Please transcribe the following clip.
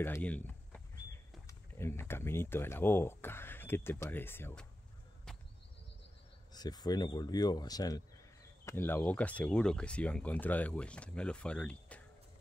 Ahí en el caminito de la boca. ¿Qué te parece a vos? Se fue, no volvió. Allá en la boca seguro que se iba a encontrar de vuelta. Mirá los farolitos.